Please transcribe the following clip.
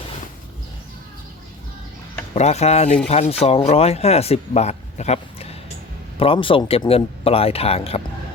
ราคา 1,250 บาทนะครับ พร้อมส่งเก็บเงินปลายทางครับ